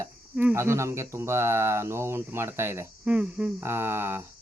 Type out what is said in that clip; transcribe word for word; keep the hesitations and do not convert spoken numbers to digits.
ಅದು ನಮಗೆ ತುಂಬ ನೋವು ಉಂಟು ಮಾಡ್ತಾ ಇದೆ. ಹ್ಮ್ ಹ್ಮ್. ಆ,